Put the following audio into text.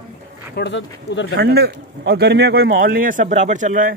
थोड़ा सा उधर ठंड और गर्मी का कोई माहौल नहीं है, सब बराबर चल रहा है।